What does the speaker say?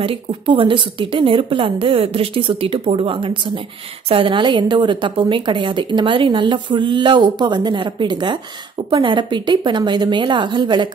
மாதிரி உப்பு வந்து சுத்திட்டு நெருப்புல வந்து திருஷ்டி சுத்திட்டு போடுவாங்கன்னு சொன்னேன். ஸோ அதனால எந்த ஒரு தப்புமே கிடையாது. இந்த மாதிரி நல்லா ஃபுல்லா உப்பை வந்து நிரப்பிடுங்க. உப்பை நிரப்பிட்டு இப்போ நம்ம இது மேல அகல் விளக்கு.